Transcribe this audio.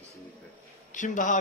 Kesinlikle. Kim daha